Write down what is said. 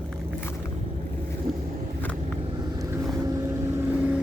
(no speech)